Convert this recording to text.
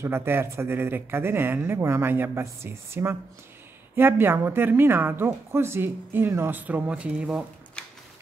Sulla terza delle 3 catenelle con una maglia bassissima e abbiamo terminato così il nostro motivo.